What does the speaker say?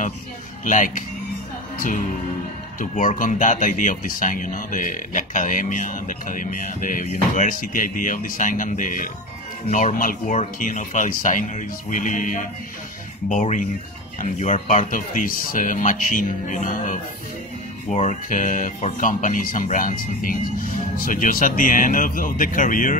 Like to work on that idea of design, you know, the academia, the university idea of design, and the normal working of a designer is really boring, and you are part of this machine, you know, of work for companies and brands and things. So just at the end of the career,